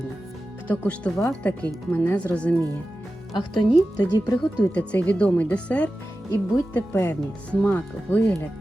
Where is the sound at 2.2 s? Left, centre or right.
Centre.